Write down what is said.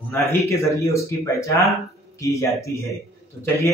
हुनर ही के ज़रिए उसकी पहचान की जाती है। तो चलिए।